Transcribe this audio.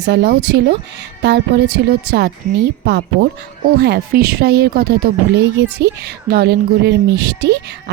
মশলাও ছিল। তারপরে ছিল চাটনি, পাঁপড়, ও হ্যাঁ, ফিশ ফ্রাইয়ের কথা তো ভুলেই গেছি, নলেন গুড়ের মিষ্টি।